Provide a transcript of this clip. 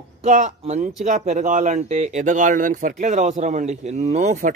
మొక్క మంచిగా పెరగాలంటే, ఎదగాలంటే దానికి ఫర్టిలైజర్ అవసరం అండి. ఎన్నో.